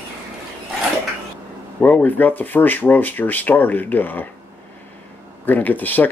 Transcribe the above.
Well, we've got the first roaster started. We're going to get the second.